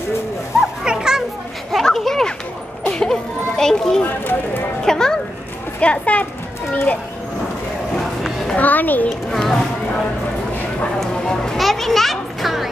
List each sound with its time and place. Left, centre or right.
0.6 s children playing: centre
1.7 s a sound: centre
2.9 s children playing: centre
4.0 s speech: left
4.8 s a child's voice: centre
5.8 s a child's voice: left
8.5 s a child's voice: left
9.3 s speech: centre
11.5 s a child's voice: centre